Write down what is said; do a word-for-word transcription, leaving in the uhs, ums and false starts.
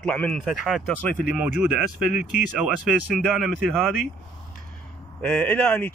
يطلع من فتحات التصريف اللي موجودة أسفل الكيس أو أسفل السندانه مثل هذه، إلى ان.